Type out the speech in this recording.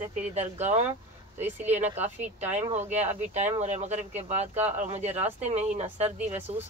फिर इधर गाँव, तो इसलिए ना काफ़ी टाइम हो गया। अभी टाइम हो रहा है मगरिब के बाद का, और मुझे रास्ते में ही ना सर्दी महसूस।